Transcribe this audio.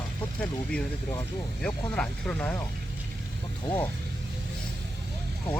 호텔 로비 이런 데 들어가도 에어컨을 안 틀어놔요. 막 더워. 그러니까.